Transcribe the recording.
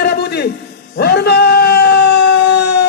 Merah Putih. Hormat!